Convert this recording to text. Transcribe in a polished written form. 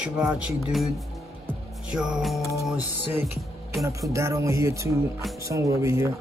Shivachi, dude. Yo, sick. Gonna put that over here too, somewhere over here.